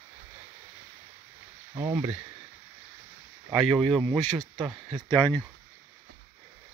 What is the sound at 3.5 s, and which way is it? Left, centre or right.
Speech, centre.